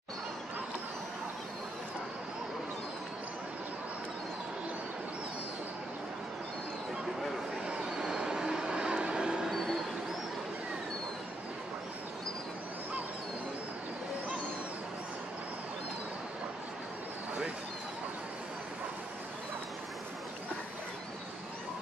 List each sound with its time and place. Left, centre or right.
7.6 s vehicle: centre
9.5 s dog: centre